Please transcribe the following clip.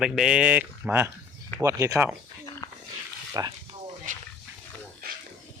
เด็กๆ มา อ้วนกินข้าว ไป